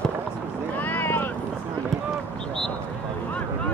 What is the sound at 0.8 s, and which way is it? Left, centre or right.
Vehicle, left.